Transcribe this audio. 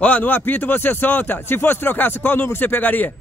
Ó, no apito você solta. Se fosse trocar, qual número você pegaria?